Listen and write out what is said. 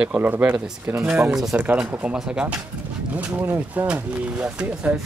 De color verde. Si quieren nos vamos a acercar un poco más acá. Mirá qué bueno está. Y así, o sea, es